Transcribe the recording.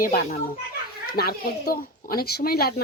বানানো। নারকোল তো অনেক সময়।